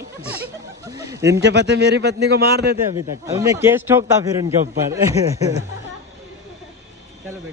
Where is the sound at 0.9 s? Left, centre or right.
Centre.